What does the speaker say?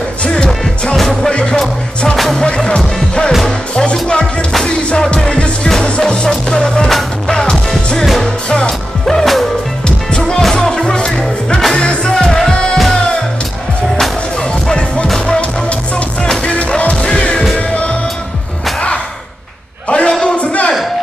Chill, time to wake up, time to wake up. Hey, all you whack MCs out there, your skills is all so better than I. Chill, woo. Toronto, if you with me, let me hear you say, hey. Ready for the world, come on, so say, get it on here. How y'all doing tonight?